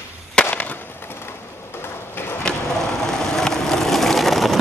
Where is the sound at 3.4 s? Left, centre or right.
Centre.